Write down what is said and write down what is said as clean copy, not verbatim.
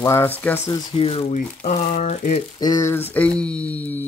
Last guesses, here we are. It is a